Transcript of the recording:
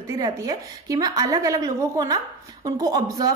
रहती है कि मैं अलग अलग लोगों को ना उनको ऑब्जर्व।